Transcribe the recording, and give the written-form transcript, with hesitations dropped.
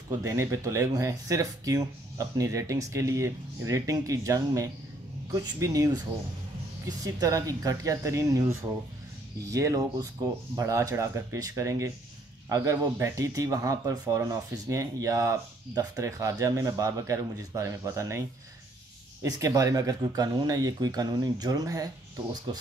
को देने पे तुले हुए हैं। सिर्फ क्यों? अपनी रेटिंग्स के लिए। रेटिंग की जंग में कुछ भी न्यूज़ हो, किसी तरह की घटिया तरीन न्यूज़ हो, ये लोग उसको बढ़ा चढ़ा कर पेश करेंगे। अगर वो बैठी थी वहाँ पर फ़ॉरेन ऑफिस में या दफ्तर ख़ारजा में, मैं बार बार कह रहा हूँ मुझे इस बारे में पता नहीं, इसके बारे में अगर कोई कानून है, ये कोई कानूनी जुर्म है तो उसको।